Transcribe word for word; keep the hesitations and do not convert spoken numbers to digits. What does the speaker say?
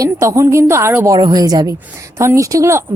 তখন কিন্তু আরও বড় হয়ে যাবে, তখন মিষ্টিগুলো।